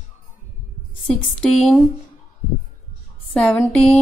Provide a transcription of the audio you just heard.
16, 17.